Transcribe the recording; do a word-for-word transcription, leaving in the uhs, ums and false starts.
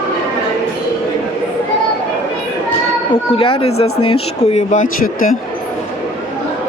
Окуляри за знижкою, бачите.